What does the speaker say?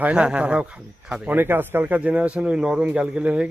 খায় না, তারাও খাবে। খাবে। অনেকে আজকালকার জেনারেশন ওই নরম গ্যালগেলে হয়ে।